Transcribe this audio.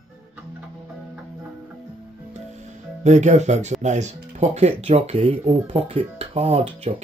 There you go, folks. That is Pocket Jockey or Pocket Card Jockey.